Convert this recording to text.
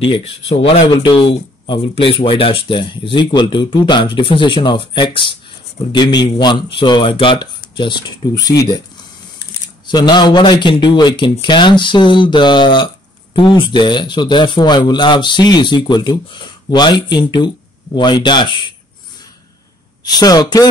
Dx. So what I will do, I will place y dash there is equal to 2 times differentiation of x will give me 1. So I got just 2c there. So now what I can do, I can cancel the 2's there. So therefore I will have c is equal to y into y dash. So clearly